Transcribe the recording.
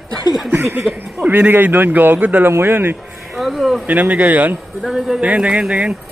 Binigay doon, gogo, dala mo yun eh. Ano? Pinamigay yan. Pinamigay yan. Tingin, tingin, tingin.